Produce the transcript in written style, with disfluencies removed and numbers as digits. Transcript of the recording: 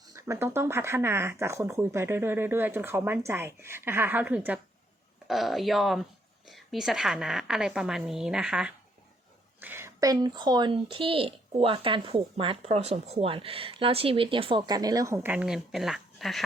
มันต้องพัฒนาจากคนคุยไปเรื่อยๆเรื่อยๆจนเขามั่นใจนะคะเขาถึงจะ ยอม มีสถานะอะไรประมาณนี้นะคะ เป็นคนที่กลัวการผูกมัดพอสมควร แล้วชีวิตเนี่ยโฟกัสในเรื่องของการเงินเป็นหลักนะคะ